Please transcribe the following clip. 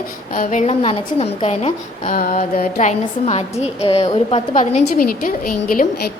വെള്ളം നനച്ച് നമുക്കതിനെ ഡ്രൈനെസ് മാറ്റി ഒരു 10-15 മിനിറ്റ് എങ്കിലും.